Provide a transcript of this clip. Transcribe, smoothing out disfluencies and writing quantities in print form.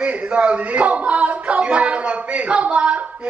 Fit. That's all it is. Coke bottle, Coke bottle. You hating on my fit. Coke bottle. You